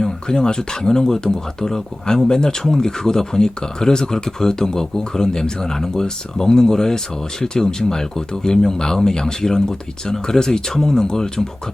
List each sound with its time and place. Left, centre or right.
0.0 s speech: left